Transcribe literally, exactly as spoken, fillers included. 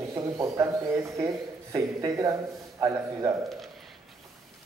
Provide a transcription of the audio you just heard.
Importante es que se integran a la ciudad.